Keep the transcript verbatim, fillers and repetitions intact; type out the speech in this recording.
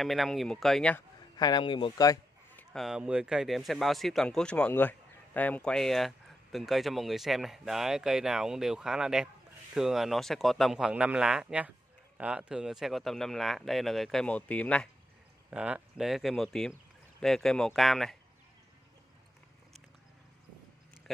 mươi lăm nghìn một cây nhá, hai mươi lăm nghìn một cây. À, mười cây thì em sẽ bao ship toàn quốc cho mọi người. Đây em quay uh, từng cây cho mọi người xem này. Đấy, cây nào cũng đều khá là đẹp. Thường là nó sẽ có tầm khoảng năm lá nhá. Đó, thường là sẽ có tầm năm lá. Đây là cái cây màu tím này. Đó, đây là cây màu tím. Đây là cây màu cam này.